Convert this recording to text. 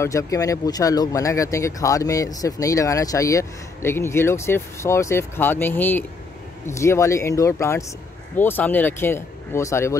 और जबकि मैंने पूछा, लोग मना करते हैं कि खाद में सिर्फ नहीं लगाना चाहिए, लेकिन ये लोग सिर्फ और सिर्फ खाद में ही ये वाले इंडोर प्लांट्स वो सामने रखें, वो सारे वो।